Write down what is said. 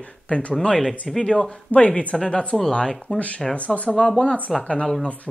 Pentru noi lecții video, vă invit să ne dați un like, un share sau să vă abonați la canalul nostru.